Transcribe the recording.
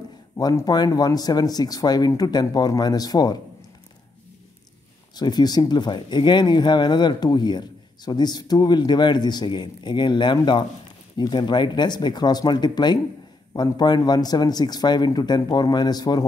1.1765 into 10 power minus 4. So if you simplify, again you have another 2 here. So this 2 will divide this again. Again lambda, you can write it as by cross multiplying 1.1765 into 10 power minus 4.